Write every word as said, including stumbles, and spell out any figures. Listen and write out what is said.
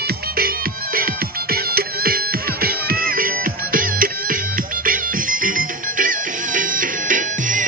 (no speech)